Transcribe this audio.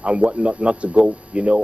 and what not to go, you know,